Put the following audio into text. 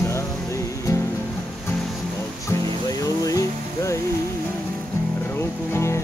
С молчаливой улыбкой руку мне.